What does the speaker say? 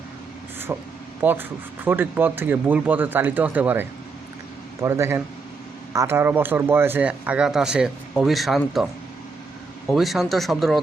সঠিক পথ থেকে ভুল পথে চালিত হতে পারে। পরে দেখেন, 18 বছর বয়সে আঘাত আসে অভিশান্ত। অভিশান্ত শব্দের।